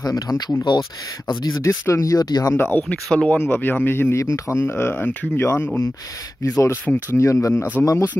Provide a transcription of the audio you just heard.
Mit Handschuhen raus. Also diese Disteln hier, die haben da auch nichts verloren, weil wir haben hier nebendran einen Thymian und wie soll das funktionieren, wenn, also man muss